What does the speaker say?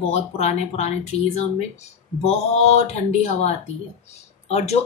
बहुत पुराने पुराने ट्रीज हैं, उनमें बहुत ठंडी हवा आती है। और जो